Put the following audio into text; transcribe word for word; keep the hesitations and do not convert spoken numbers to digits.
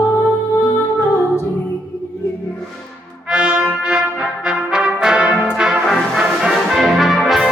(no speech)